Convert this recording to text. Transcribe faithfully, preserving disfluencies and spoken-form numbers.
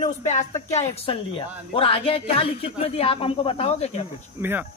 उस पर आज तक क्या एक्शन लिया और आगे क्या लिखित में दिया, आप हमको बताओगे क्या कुछ? भैया।